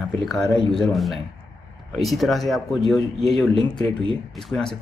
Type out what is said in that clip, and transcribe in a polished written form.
यहाँ पे लिखा आ रहा है यूज़र ऑनलाइन। और इसी तरह से आपको ये जो लिंक क्रिएट हुई है इसको यहाँ से।